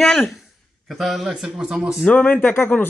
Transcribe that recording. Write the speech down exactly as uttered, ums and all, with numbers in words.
¿Qué tal, Axel? ¿Cómo estamos? Nuevamente acá con nosotros.